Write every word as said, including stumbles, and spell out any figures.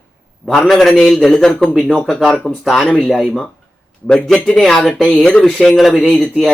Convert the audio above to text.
ഭരണഘടനയിൽ ദളിതർക്കും പിന്നോക്കക്കാർക്കും സ്ഥാനമില്ലായ്മ, ബഡ്ജറ്റിനെ ആകട്ടെ ഏത് വിഷയങ്ങളെ വിലയിരുത്തിയാലും.